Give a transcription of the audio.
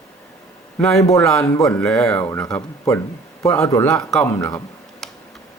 ในโบราณเปิ้นแล้วนะครับ เปิ้นเอาตั๋วละก้ำนะครับ